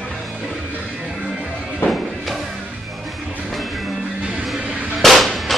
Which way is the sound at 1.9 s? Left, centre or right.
Centre.